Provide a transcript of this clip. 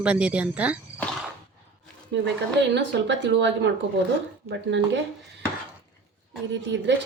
ಬಂದಿದೆ ಅಂತ. ನೀವು ಬೇಕಂದರೆ ಇನ್ನೂ ಸ್ವಲ್ಪ ತೆಳುವಾಗಿ ಮಾಡ್ಕೋಬೋದು, ಬಟ್ ನನಗೆ ಈ ರೀತಿ ಇದ್ದರೆ.